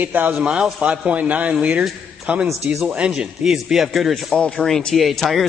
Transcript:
8,000 miles, 5.9 liter Cummins diesel engine. These BF Goodrich all-terrain TA tires.